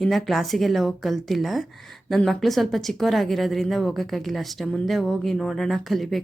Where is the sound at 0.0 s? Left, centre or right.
Centre.